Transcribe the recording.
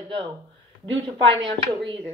Go due to financial reasons.